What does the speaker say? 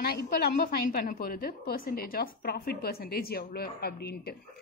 ஆனால் இப்போ நம்ம ஃபைண்ட் பண்ண போகிறது percentage of profit percentage எவ்வளோ அப்படின்ட்டு.